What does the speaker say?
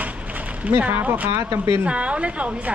แม่ค้าพ่อค้าจำเป็น สาวและเฒ่าพี่